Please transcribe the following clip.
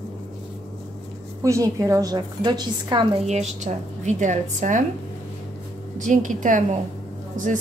Później pierożek dociskamy jeszcze widelcem. Dzięki temu